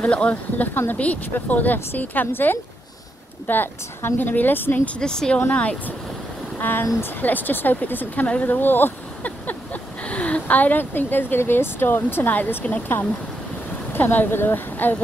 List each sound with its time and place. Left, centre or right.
0.0 s a woman's voice: centre
4.9 s a woman's voice: centre; by 15.0 s left